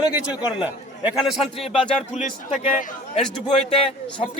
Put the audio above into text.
কিছু করে না। এখানে শান্তিবাজার পুলিশ থেকে এসডিপি হইতে সব।